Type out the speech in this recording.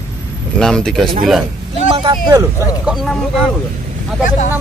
639. 5 KB lho. Saiki kok 6 anu ya. Atas 6.